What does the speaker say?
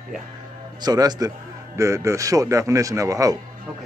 Yeah. So that's the short definition of a hoe. Okay.